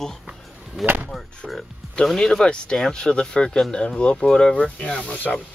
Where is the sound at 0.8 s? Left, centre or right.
Centre.